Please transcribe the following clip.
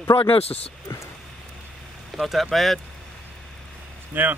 Prognosis. Not that bad. Yeah.